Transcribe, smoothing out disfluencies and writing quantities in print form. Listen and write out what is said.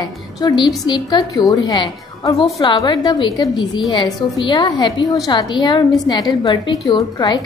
जो deep sleep का cure है और वो flower the wake up dizzy है। सोफिया हैप्पी हो जाती है और miss natal bird पे क्योर ट्राई।